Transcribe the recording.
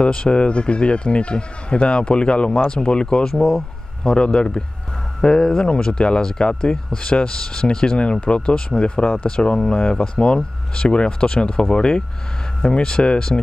Έδωσε το κλειδί για την νίκη. Ήταν ένα πολύ καλό μάτς με πολύ κόσμο, ωραίο ντέρμπι. Δεν νομίζω ότι αλλάζει κάτι. Ο Θησέας συνεχίζει να είναι πρώτος με διαφορά 4 βαθμών. Σίγουρα αυτός είναι το φαβορί. Εμείς συνεχίζουμε.